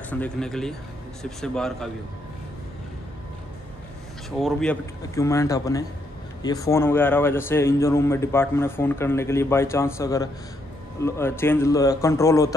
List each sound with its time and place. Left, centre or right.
0.1 s speech: centre
4.4 s speech: centre